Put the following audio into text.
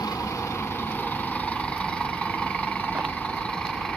(no speech)